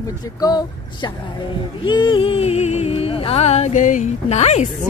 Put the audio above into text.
मुझको शायरी आ गई। नाइस।